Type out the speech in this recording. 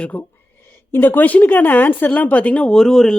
இருக்கும். இந்த கொஷினுக்கான ஆன்சர்லாம் பார்த்தீங்கன்னா ஒரு ஒரு.